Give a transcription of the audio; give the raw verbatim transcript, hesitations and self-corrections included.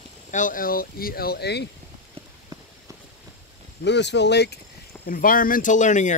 L L E L A. Lewisville Lake Environmental Learning Area.